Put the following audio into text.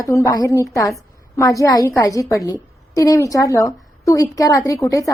बाहेर निघताच माझी आई काळजीत पडली. तिने विचारलं, तू इतक्या रात्री कुठे?